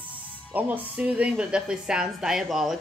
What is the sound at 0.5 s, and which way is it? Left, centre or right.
Speech, right.